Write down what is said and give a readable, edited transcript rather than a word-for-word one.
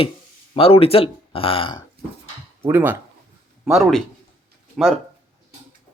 मार उडी, चल. हा, उडी मार, मार उडी मार.